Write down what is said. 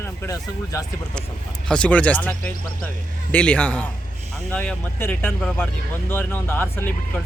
ನಮ್ಮ ಕಡೆ ಹಸುಗಳು ಜಾಸ್ತಿ ಬರ್ತವೆ ಸ್ವಲ್ಪ. ಹಸುಗಳು ಜಾಸ್ತಿ. ನಾಲ್ಕೈದು ಬರ್ತವೆ. ಡೈಲಿ, ಹಾಂ ಹಾಂ. ಹಂಗಾಗಿ ಮತ್ತೆ ರಿಟರ್ನ್ ಬರಬಾರ್ದು. ಈಗ ಒಂದುವರೆನ ಒಂದು 6 ಸಲ ಬಿಟ್ಟು.